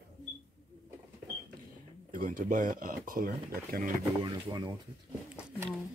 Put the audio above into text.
You're going to buy a color that can only be worn with one outfit? No.